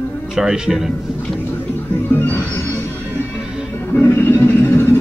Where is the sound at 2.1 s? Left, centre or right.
Left.